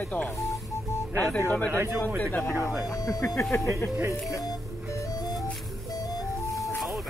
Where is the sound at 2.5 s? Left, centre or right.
Centre.